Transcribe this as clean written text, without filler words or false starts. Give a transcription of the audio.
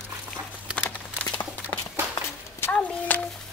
Ambil.